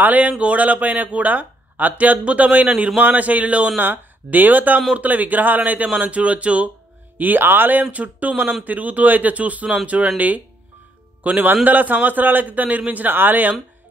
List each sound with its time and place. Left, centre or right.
0.0 s speech: right
3.8 s speech: right
7.2 s speech: right